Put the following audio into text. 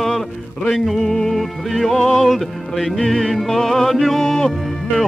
Ring out the old, ring in the new. May